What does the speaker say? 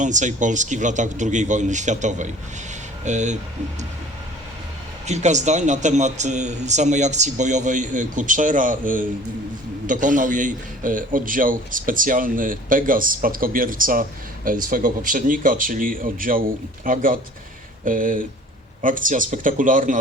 Polski w latach II wojny światowej. Kilka zdań na temat samej akcji bojowej Kuczera. Dokonał jej oddział specjalny Pegaz, spadkobierca swojego poprzednika, czyli oddziału Agat. Akcja spektakularna.